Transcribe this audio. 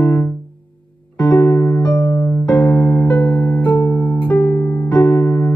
(no speech)